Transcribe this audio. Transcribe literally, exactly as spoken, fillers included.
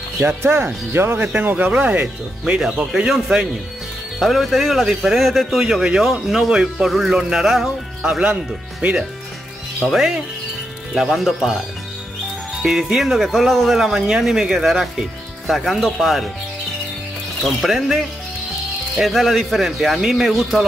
Ya está, yo lo que tengo que hablar es esto. Mira, porque yo enseño. ¿Sabes lo que te digo? La diferencia entre tú y yo, que yo no voy por un los naranjos hablando. Mira, ¿lo ves? Lavando pájaros. Y diciendo que son las dos de la mañana y me quedaré aquí, sacando pájaros. ¿Comprende? Esa es la diferencia. A mí me gusta lo